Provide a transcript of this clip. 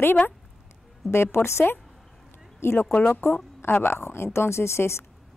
Arriba, B por C, y lo coloco abajo. Entonces es